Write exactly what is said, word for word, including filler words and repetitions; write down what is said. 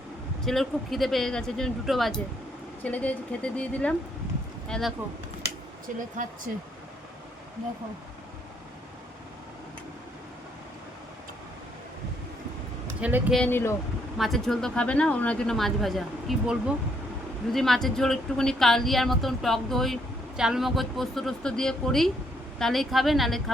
ছেলের খুব খিদে পেয়ে গেছে, জন্য দুটো বাজে, ছেলেকে খেতে দিয়ে দিলাম। হ্যাঁ দেখো ছেলে খাচ্ছে, দেখো ছেলে খেয়ে নিল। মাছের ঝোল তো খাবে না, ওনার জন্য মাছ ভাজা। কি বলবো, যদি মাছের ঝোল একটুখানি কালিয়ার মতন টক দই চালমগজ পোস্ত টোস্ত দিয়ে করি তাহলেই খাবে, নাহলে খাবে।